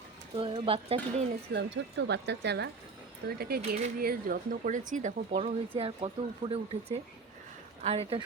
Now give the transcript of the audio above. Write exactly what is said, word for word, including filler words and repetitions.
তো বাচ্চা কিনে এনেছিলাম, ছোট্ট বাচ্চা চারা। তো এটাকে গেড়ে দিয়ে যত্ন করেছি, দেখো বড় হয়েছে আর কত উপরে উঠেছে। আর এটা।